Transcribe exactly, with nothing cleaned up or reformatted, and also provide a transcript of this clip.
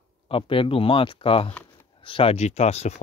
A pierdut matca, s-a agitat să